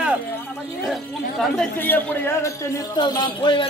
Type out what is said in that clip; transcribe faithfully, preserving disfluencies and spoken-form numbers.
உன் தந்தை செய்யக்கூடிய யாகத்தை நிறுத்த நான் போய்.